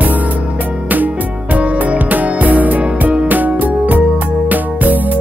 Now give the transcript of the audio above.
(no speech)